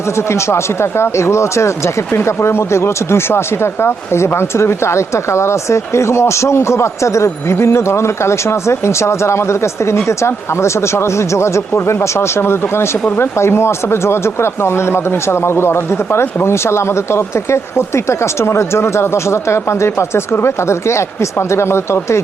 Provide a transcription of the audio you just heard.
হচ্ছে 380 টাকা। এগুলো হচ্ছে জ্যাকেট প্রিন্ট কাপড়ের মধ্যে, এগুলো হচ্ছে 280 টাকা। এই যে বাংচুরের ভিতরে আরেকটা কালার আছে। এরকম অসংখ্য বাচ্চাদের বিভিন্ন ধরনের কালেকশন আছে। ইনশাআল্লাহ যারা আমাদের কাছ থেকে নিতে চান আমাদের সাথে সরাসরি যোগাযোগ করবেন বা সরাসরি আমাদের দোকানে এসে পড়বেন বা ইমো হোয়াটসঅ্যাপে যোগাযোগ করে আপনি অনলাইনের মাধ্যমে ইনশাআল্লাহ মালগুলো অর্ডার দিতে পারেন। এবং ইনশাআল্লাহ আমাদের তরফ থেকে প্রত্যেকটা কাস্টমারের জন্য যারা 10,000 টাকার পাঞ্জাবি পারচেস করবে তাদেরকে এক পিস পাঞ্জাবি আমাদের তরফ থেকে।